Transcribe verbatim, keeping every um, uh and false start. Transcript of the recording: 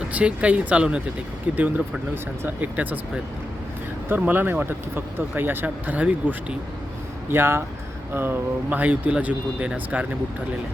जे काही चालवण्यात येते की देवेंद्र फडणवीस यांचा एकट्याचाच प्रयत्न, तर मला नाही वाटत की फक्त काही अशा ठराविक गोष्टी या महायुतीला जिंकून देण्यास कारणीभूत ठरलेल्या आहेत.